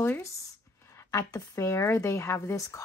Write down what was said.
At the fair, they have this